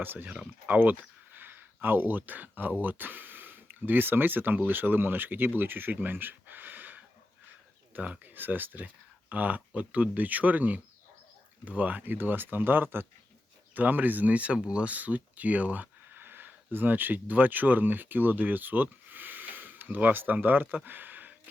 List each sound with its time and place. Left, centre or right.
0.0 s speech: right